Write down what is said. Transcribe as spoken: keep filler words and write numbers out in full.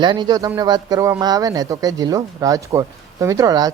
જિલ્લાની જો તમને વાત કરવામાં આવે ને તો કે જિલ્લો રાજકોટ. તો મિત્રો,